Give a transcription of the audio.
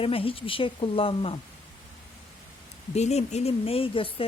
Hiçbir şey kullanmam. Bilim, ilim neyi gösterir?